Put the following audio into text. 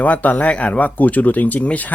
ว่าตอนแรกอ่านว่ากูจูรูแต่จริงๆไม่ใช่